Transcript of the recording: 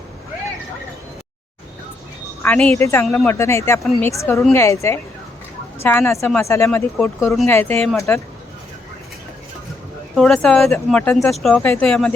आणि इथे चांगलं मटण आहे ते आपण मिक्स करून घ्यायचं आहे. छान असं मसाल्यामध्ये कोट करून घ्यायचं आहे हे मटण. थोडंसं मटनचा स्टॉक आहे तो यामध्ये.